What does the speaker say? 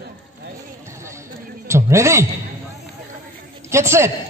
So, ready? Get set.